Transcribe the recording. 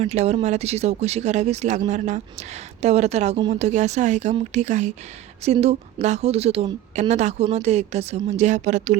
म्हटल्यावर मला तिची चौकशी करावीच लागणार ना. त्यावर आता राघव म्हणतो की असं आहे का, मग ठीक आहे. सिंधू दाखव तुझं तोंड, यांना दाखव ना ते एकदाचं, म्हणजे ह्या परत तुला.